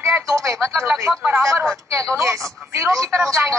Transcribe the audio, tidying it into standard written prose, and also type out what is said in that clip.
गया 2 पे, मतलब लगभग बराबर हो चुके हैं दोनों, 0 की तरफ जाएंगे।